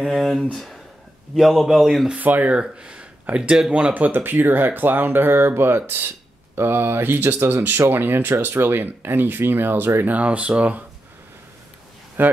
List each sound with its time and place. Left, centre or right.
0.0 s a man's voice: centre
2.1 s speech: right
2.5 s speech: centre
3.9 s speech: right
10.1 s speech: right
12.2 s speech: right